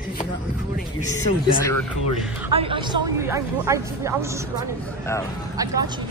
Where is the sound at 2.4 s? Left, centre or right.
Centre.